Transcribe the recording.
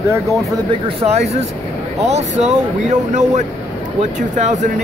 They're going for the bigger sizes. Also, we don't know what 2000.